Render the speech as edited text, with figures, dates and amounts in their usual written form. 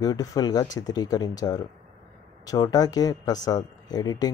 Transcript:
బ్యూటిఫుల్గా చిత్రీకరించారు. చోటా కే ప్రసాద్ ఎడిటింగ్.